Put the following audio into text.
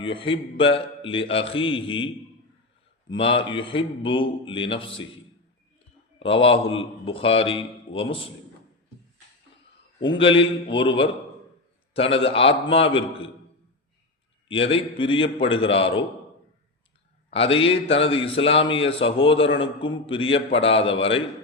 யுஹிப்ப லி அஹீஹி மா யுஹிப்பு லி நஃப்ஸிஹி. ரவாஹுல் புகாரி வ முஸ்லிம். உங்களில் ஒருவர் தனது ஆத்மாவிற்கு எதை பிரியப்படுகிறாரோ அதையே தனது இஸ்லாமிய சகோதரனுக்கும் பிரியப்படாத வரை.